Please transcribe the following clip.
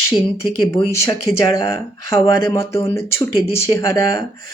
আশ্বিন থেকে বৈশাখে যারা হাওয়ার মতন ছুটে দিশেহারা।